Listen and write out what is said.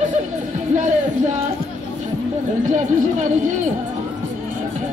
미안해, 은지야. 은지야, 조심 아니지?